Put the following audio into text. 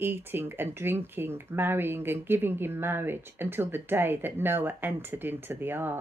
eating and drinking, marrying and giving in marriage, until the day that Noah entered into the ark.